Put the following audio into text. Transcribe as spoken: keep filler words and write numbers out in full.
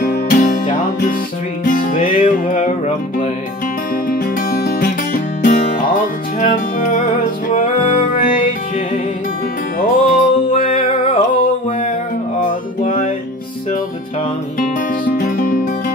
Down the streets they were rumbling, all the tempers were raging. Oh, where, oh, where are the white silver tongues?